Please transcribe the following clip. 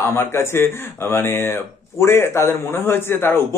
আমার কাছে মানে পড়ে তাদের মনে হয়েছে যে তারা।